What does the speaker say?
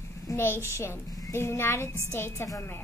Nation, the United States of America.